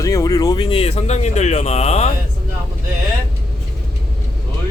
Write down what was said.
나중에 우리 로빈이 선장님 되려나? 네, 선장 한번 돼.